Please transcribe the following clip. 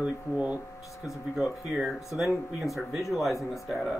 Really cool, just because if we go up here, so then we can start visualizing this data.